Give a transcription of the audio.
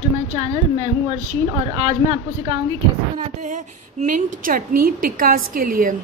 To my channel. मैं हूं अर्शीन और आज मैं आपको सिखाऊंगी कैसे बनाते हैं मिंट चटनी टिक्कास के लिए।